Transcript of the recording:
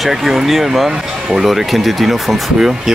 Shaquille O'Neal, Mann. Oh Leute, kennt ihr die noch von früher? Hier